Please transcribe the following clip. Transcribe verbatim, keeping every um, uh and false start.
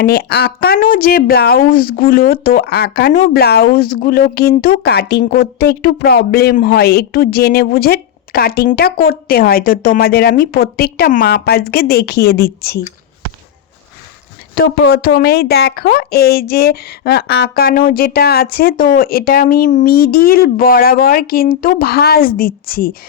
মানে আঁকানো যে ব্লাউজগুলো, তো আঁকানো ব্লাউজগুলো কিন্তু কাটিং করতে একটু প্রবলেম হয়, একটু জেনে বুঝে কাটিংটা করতে হয়। তো তোমাদের আমি প্রত্যেকটা মাপ আজকে দেখিয়ে দিচ্ছি। তো প্রথমেই দেখো, এই যে আঁকানো যেটা আছে, তো এটা আমি মিডিল বরাবর কিন্তু ভাঁজ দিচ্ছি।